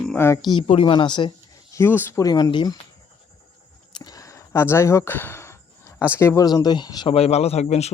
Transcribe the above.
কি পরিমাণ আছে, হিউজ পরিমাণ ডিম। আর যাই হোক, আজকে এই পর্যন্তই। সবাই ভালো থাকবেন।